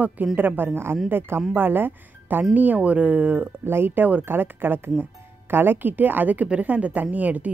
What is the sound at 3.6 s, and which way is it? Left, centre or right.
Speech, right.